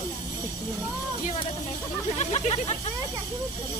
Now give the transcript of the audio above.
ये वाला तो।